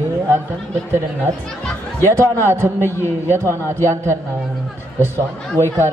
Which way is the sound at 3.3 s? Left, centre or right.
Right.